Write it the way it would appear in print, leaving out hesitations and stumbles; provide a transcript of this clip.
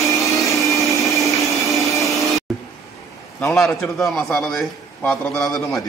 നമ്മൾ അരച്ചെടുത്ത മസാല പാത്രത്തിനകത്തിട്ട് മാറ്റി.